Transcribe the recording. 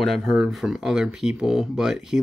What I've heard from other people, but he